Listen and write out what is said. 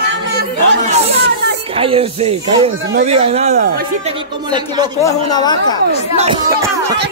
Cállense, cállense, no digan nada. Se equivocó, es una vaca.